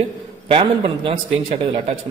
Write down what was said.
Payment பண்ணதுக்கான screenshot இதில் attach.